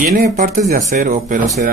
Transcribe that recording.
Tiene partes de acero, pero será